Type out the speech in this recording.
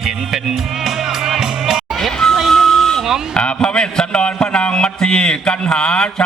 เห็นเป็น พระเวสสันดรพระนางมัทรีกันหาช